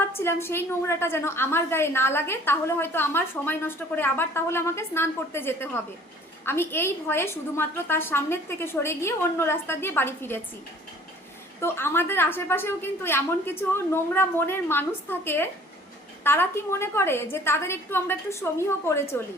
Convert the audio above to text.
ভাবছিলাম সেই নোংরাটা যেন আমার গায়ে না লাগে, তাহলে হয়তো আমার সময় নষ্ট করে আবার তাহলে আমাকে স্নান করতে যেতে হবে। আমি এই ভয়ে শুধুমাত্র তার সামনের থেকে সরে গিয়ে অন্য রাস্তা দিয়ে বাড়ি ফিরেছি। তো আমাদের আশেপাশেও কিন্তু এমন কিছু নোংরা মনের মানুষ থাকে, তারা কি মনে করে যে তাদের একটু আমরা একটু সমীহ করে চলি।